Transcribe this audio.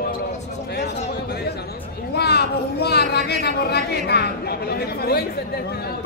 Jugada por jugada, raqueta por raqueta.